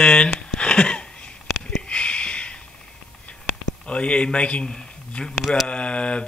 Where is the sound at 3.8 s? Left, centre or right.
Left.